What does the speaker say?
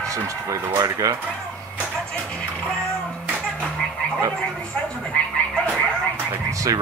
Seems to be the way to go. Yep. They can see